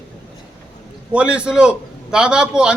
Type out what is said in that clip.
పోలీసులు దాదాపు.